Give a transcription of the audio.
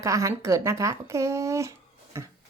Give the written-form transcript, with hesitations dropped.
อาหารเกิดนะคะ โอเค อ่ะ